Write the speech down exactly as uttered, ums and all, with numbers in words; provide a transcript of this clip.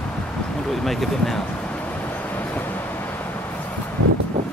I wonder what you make of it now.